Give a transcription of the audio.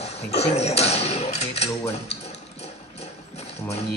Thành tinh các bạn, chết luôn. Không bao nhiêu.